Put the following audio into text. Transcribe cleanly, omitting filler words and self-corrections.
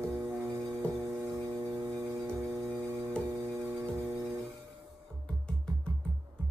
(no speech)